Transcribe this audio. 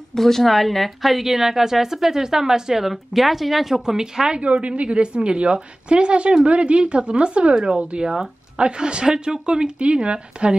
Bu saçın haline. Hadi gelin arkadaşlar, Splatters'tan başlayalım. Gerçekten çok komik. Her gördüğümde gülesim geliyor. Senin saçların böyle değil tatlım. Nasıl böyle oldu ya? Arkadaşlar çok komik değil mi?